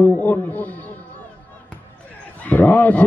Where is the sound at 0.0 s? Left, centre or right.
Left.